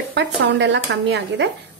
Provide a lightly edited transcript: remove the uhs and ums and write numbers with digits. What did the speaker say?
ಪಟ್ ಸೌಂಡ್ ಎಲ್ಲ ಕಮ್ಮಿ ಆಗಿದೆ.